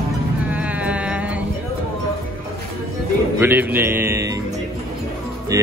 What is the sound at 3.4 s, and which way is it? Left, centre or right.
Speech, centre.